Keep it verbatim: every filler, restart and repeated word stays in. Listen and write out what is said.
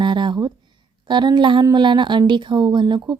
आहोत, कारण लहान मुलांना अंडी खाऊ घालणं खूप.